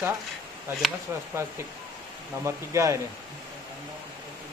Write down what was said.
Tajamnya 100 plastik. Nomor 3 ini.